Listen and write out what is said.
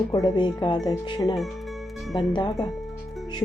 ಕೊಡಬೇಕಾದ ಕ್ಷಣ ಬಂದಾಗ.